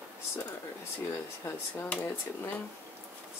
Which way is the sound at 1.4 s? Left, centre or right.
Left.